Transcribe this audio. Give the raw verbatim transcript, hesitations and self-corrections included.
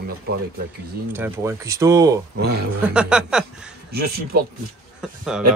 M'emmerde pas avec la cuisine. Putain, pour un cuistot. Ouais, ouais, mais je supporte plus. Ah bah.